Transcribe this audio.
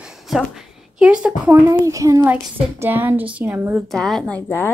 So here's the corner. You can like sit down, just, you know, move that like that.